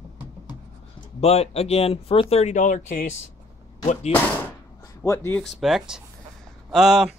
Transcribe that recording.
But again, for a $30 case, what do you expect?